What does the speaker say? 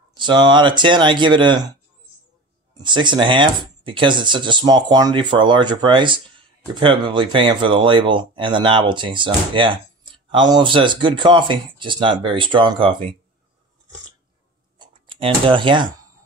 So out of 10, I give it a 6.5 because it's such a small quantity for a larger price. You're probably paying for the label and the novelty. So, yeah. Howlin' Wolf says, good coffee, just not very strong coffee. And, yeah.